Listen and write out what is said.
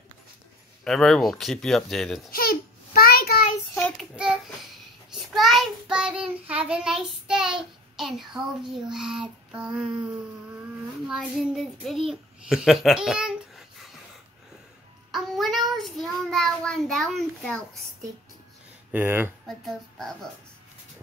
Everybody will keep you updated. Hey, bye guys. Hit the subscribe button. Have a nice day. And hope you had fun watching this video. And when I was feeling that one, that one felt sticky. Yeah. With those bubbles.